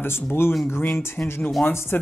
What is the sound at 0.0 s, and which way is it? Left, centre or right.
Speech, left.